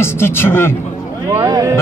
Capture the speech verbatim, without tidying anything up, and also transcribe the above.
Destitué.